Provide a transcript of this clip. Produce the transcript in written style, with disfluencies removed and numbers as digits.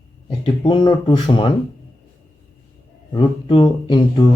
একটি পূর্ণ টু সমান √2 ইন্টু।